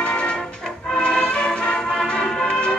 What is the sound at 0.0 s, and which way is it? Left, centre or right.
Music, left.